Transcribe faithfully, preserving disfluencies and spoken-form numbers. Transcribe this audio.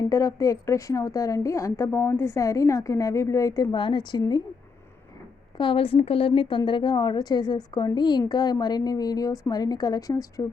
Centre of the attraction అవుతారండి. అంత బాగుంది శారీ. నాకు నేవీ బ్లూ అయితే బాగా నచ్చింది. కావాల్సిన కలర్ని తొందరగా ఆర్డర్ చేసేసుకోండి. ఇంకా మరిన్ని వీడియోస్, మరిన్ని కలెక్షన్స్ చూ.